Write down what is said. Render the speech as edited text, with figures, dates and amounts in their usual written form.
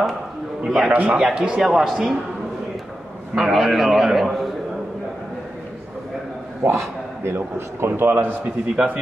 Y para casa. Y aquí si hago así. Mira, mira, mira, mira. Buah, de locos. Con todas las especificaciones.